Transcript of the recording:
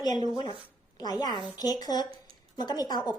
เรียนรู้เนาะหลายอย่างเค้กเคิร์กมันก็มีเตาอบ